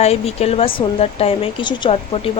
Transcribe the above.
তাই বিকেল বা সন্ধ্যার টাইমে কিছু চটপটি।